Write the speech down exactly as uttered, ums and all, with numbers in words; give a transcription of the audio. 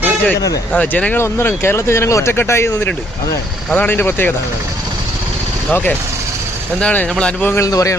തീർച്ചയായും. അതെ, ജനങ്ങൾ ഒന്നിറങ്ങും. കേരളത്തിലെ ജനങ്ങൾ ഒറ്റക്കെട്ടായി നിന്നിട്ടുണ്ട്. അതെ. അതാണ് ഇതിന്റെ പ്രത്യേകത. ഓക്കെ, എന്താണ് നമ്മൾ അനുഭവങ്ങളിൽ എന്ന് പറയാൻ?